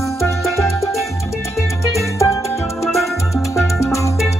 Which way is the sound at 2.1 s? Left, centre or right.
Left.